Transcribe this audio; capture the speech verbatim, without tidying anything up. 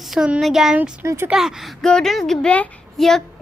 Sonuna gelmek istiyorum. Çünkü gördüğünüz gibi.